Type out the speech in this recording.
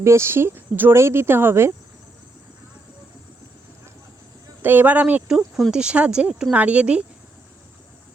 বেশি জোরেই দিতে হবে। তো এবার আমি একটু খুন্তির সাহায্যে একটু নাড়িয়ে দিই।